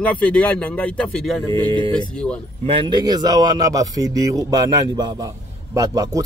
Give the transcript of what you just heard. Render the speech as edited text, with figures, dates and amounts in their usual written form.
Nga fédéral na ngai ta fédéral na ngai UDPS ye wana. Mais ndenge eza wana, bafédéraux banani, bato bakoti.